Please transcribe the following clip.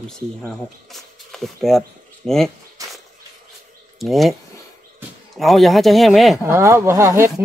ສີ່ ຫ້າ ຫົກ ເຈັດ ແປດ ນີ້ ນີ້ ເອົາ ຢ່າຫາໃຈແຮງແມ່. ເອົາ ບໍ່ຫາເຮັດ.